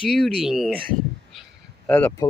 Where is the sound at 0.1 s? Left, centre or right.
Centre.